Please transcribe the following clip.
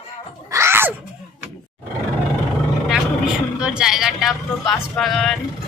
দেখো কি সুন্দর জায়গাটা, পুরো বাঁশবাগান।